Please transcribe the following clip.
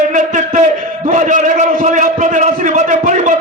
নেতৃত্বে 2011 সালে আপনাদের আশীর্বাদে পরিবর্তন।